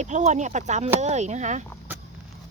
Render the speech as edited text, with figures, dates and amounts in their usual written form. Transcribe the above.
พลั่วเนี่ยประจำเลยนะคะ